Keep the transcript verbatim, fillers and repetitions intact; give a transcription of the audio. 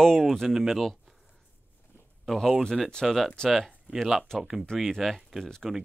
Holes in the middle, or holes in it so that uh, your laptop can breathe, eh? Because it's gonna